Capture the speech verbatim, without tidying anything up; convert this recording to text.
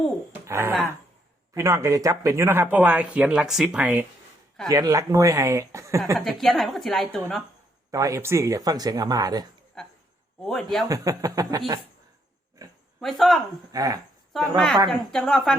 อ่า ว่า พี่น้องก็จะจับเป็นอยู่นะครับ เพราะว่าเขียนหลักสิบให้ ค่ะ เขียนหลักหน่วยให้ ค่ะคันจะเขียนให้มันก็สิหลายตัวเนาะ แต่ว่า FC ก็อยากฟังเสียงอาม่าเด้อ โอ้ยเดี๋ยว อีกไว้ซ่อง อ่า ซ่อง จังรอฟัง มาจังจังรอฟัง